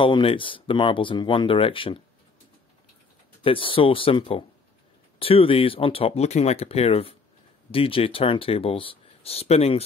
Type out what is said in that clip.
Columnates the marbles in one direction. It's so simple. Two of these on top, looking like a pair of DJ turntables, spinning